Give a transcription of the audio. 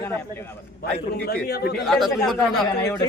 ऐकून घे की. आता तू म्हणतो ना.